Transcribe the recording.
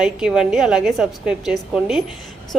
Like ఇవ్వండి, అలాగే subscribe చేసుకోండి. సో.